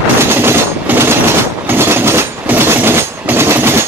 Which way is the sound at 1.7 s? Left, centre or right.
Right.